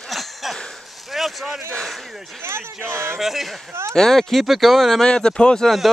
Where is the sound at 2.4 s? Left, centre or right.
Right.